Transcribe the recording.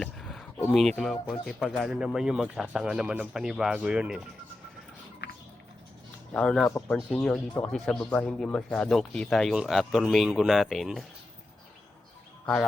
Uminit naman konti, pag ano naman yung magsasanga naman ng panibago yun eh. Ano napapansin nyo dito kasi sa baba hindi masyadong kita yung apple mango natin. Kala